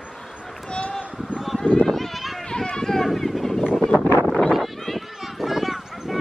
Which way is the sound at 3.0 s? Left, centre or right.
Centre.